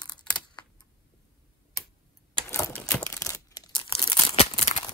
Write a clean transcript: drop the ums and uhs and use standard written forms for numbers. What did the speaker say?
(no speech)